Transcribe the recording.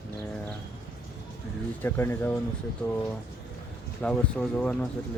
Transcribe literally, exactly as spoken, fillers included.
ને બીજ ઠેકાણે જવાનું છે તો ફ્લાવર શો જોવાનો છે એટલે.